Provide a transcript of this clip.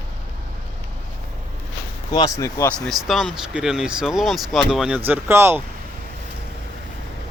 Класний, класний стан, шкіряний салон, складування дзеркал.